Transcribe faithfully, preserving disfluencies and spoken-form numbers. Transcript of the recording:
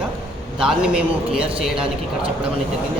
దాన్ని మేము క్లియర్ చేయడానికి ఇక్కడ చెప్పడం అనేది జరిగింది.